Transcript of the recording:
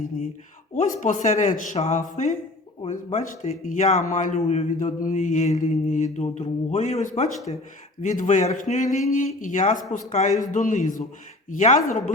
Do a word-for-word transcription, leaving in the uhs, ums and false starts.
Лінії. Ось посеред шафи, ось бачите, я малюю від однієї лінії до другої. Ось бачите, від верхньої лінії я спускаюсь донизу. Я зробила.